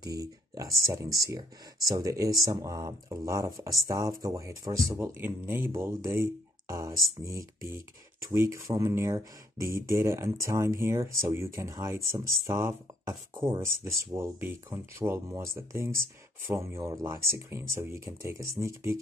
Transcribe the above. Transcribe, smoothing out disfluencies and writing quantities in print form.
The settings here. So there is some a lot of stuff. Go ahead, first of all, enable the sneak peek tweak from near the data and time here, so you can hide some stuff. Of course, this will be control most of the things from your lock screen, so you can take a sneak peek.